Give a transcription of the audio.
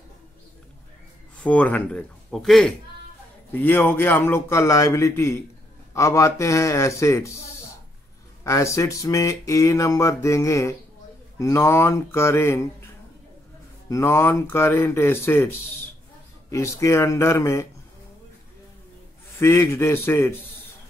400। Okay, तो ये हो गया हम लोग का लायबिलिटी। अब आते हैं एसेट्स। एसेट्स में ए नंबर देंगे non current assets, इसके अंडर में फिक्स्ड एसेट्स।